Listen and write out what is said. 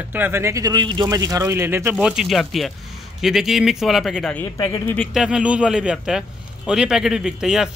तो ऐसा नहीं है कि जरूरी जो मैं दिखा रहा हूँ लेने से बहुत चीज़ें आती है। ये देखिए मिक्स वाला पैकेट आ गया, ये पैकेट भी बिकता है, इसमें लूज़ वाले भी आते हैं और ये पैकेट भी बिकते हैं। या।